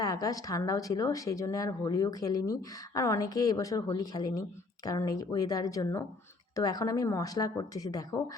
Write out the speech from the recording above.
আকাশ, ঠান্ডাও ছিল, সেই জন্য আর হোলিও খেলিনি। আর অনেকেই এবছর হোলি খেলেনি, কারণ এই ওয়েদারের জন্য। তো এখন আমি মশলা করতেছি দেখো।